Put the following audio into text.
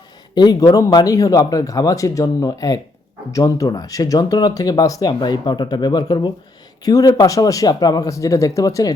এই গরম মানেই হলো আপনার ঘামাচির জন্য এক যন্ত্রণা। সেই যন্ত্রণা থেকে বাঁচতে আমরা এই পাউডারটা ব্যবহার করব। কিউরের পাশাপাশি আপনারা আমার কাছে যেটা দেখতে পাচ্ছেন,